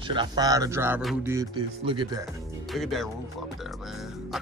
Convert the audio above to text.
Should I fire the driver who did this? Look at that. Look at that roof up there, man. I